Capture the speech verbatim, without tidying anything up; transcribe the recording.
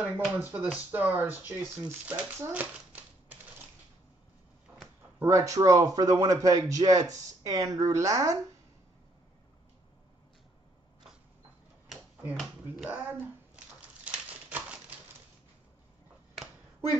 Moments for the Stars, Jason Spezza. Retro for the Winnipeg Jets, Andrew Ladd. Andrew Ladd. We've